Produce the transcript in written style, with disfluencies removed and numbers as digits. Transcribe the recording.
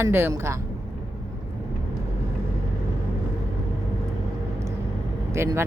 เดิมค่ะ เป็นวัด